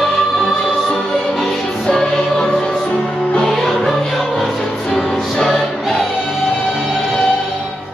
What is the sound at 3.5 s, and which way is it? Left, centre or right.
Music, centre.